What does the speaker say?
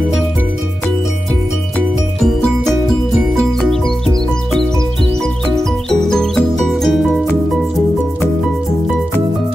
(no speech)